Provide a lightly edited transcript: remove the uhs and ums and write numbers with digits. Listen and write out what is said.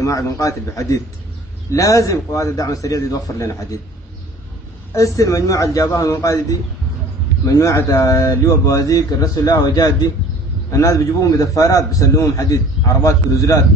جماعة بنقاتل بحديد، لازم قوات الدعم السريع دي توفر لنا حديد. هسه المجموعة اللي جابوها من قائد دي، مجموعة اللواء بوازيك الرسول الله وجاد دي، الناس بيجيبوهم بدفارات بيسلموهم حديد، عربات كروزرات.